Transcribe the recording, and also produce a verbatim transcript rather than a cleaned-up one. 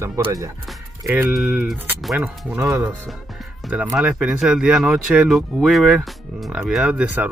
Están por allá. El, bueno, uno de los de la mala experiencia del día anoche, Luke Weaver había desarrollado.